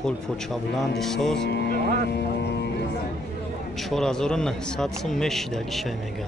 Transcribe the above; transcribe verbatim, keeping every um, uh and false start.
Пул почабуланди соз, чор ҳазору нӯҳсад сум мешидагишай мега.